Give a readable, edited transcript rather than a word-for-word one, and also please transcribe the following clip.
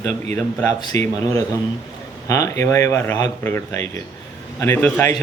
ઇદમ પ્રાપ્સ્યે મનોરથમ. હા, એવા એવા રાગ પ્રગટ થાય છે અને તો થાય છે.